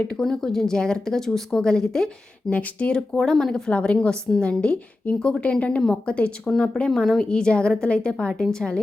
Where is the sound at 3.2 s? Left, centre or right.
Centre.